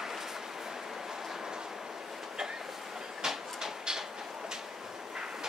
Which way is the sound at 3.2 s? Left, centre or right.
Centre.